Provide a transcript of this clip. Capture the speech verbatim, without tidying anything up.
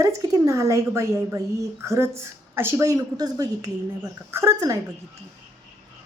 खरंच किती नालायक बाई आहे बाई, खरंच अशी बाई मी कुठंच बघितलेली नाही बरं का, खरंच नाही बघितली.